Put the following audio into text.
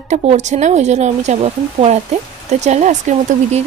একটা পড়ছে না, ওই জন্য আমি যাবো এখন পড়াতে। তো চলো আজকের মতো ভিডিও।